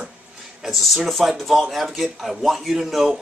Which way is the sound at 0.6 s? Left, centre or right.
Centre.